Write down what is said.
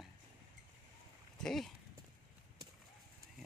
The.